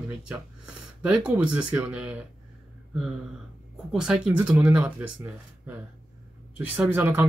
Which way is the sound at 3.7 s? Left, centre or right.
Centre.